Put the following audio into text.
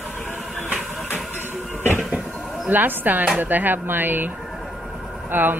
Last time that I have my